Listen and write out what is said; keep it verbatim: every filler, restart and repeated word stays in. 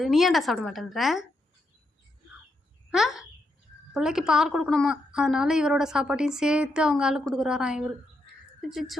நீ ஏன்டா சாப்பிட மாட்டேன்ற? ஆ, பிள்ளைக்கு பால் கொடுக்கணுமா, அதனால் இவரோட சாப்பாட்டையும் சேர்த்து அவங்க ஆளு கொடுக்குறாராம் இவர். அச்சச்சோ.